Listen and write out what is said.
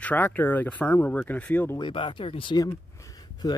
Tractor, like a farmer working a field way back there. You can see him through that.